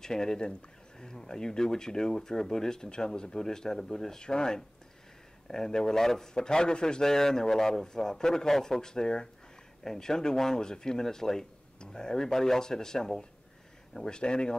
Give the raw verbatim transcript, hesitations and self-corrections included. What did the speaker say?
Chanted, and mm-hmm. uh, you do what you do if you're a Buddhist, and Chun was a Buddhist at a Buddhist shrine. And there were a lot of photographers there, and there were a lot of uh, protocol folks there, and Chun Doo-hwan was a few minutes late. Mm-hmm. Uh, everybody else had assembled, and we're standing on